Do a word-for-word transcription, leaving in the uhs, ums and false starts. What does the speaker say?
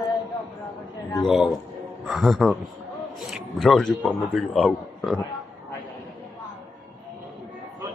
Glava. Grožđe pomete glavu.